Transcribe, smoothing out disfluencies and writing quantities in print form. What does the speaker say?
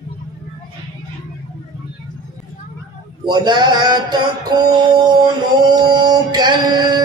ولا تكونوا.